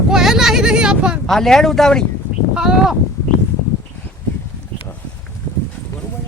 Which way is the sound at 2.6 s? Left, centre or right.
Centre.